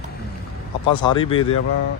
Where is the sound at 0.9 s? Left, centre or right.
Centre.